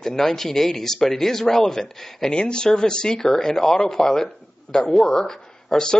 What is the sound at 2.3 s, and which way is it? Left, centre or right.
Speech, left.